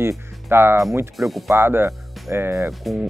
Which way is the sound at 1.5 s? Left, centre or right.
Right.